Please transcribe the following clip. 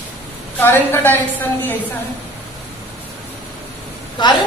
Current का direction भी ऐसा है। करंट।